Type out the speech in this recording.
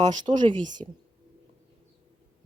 Аж теж 8.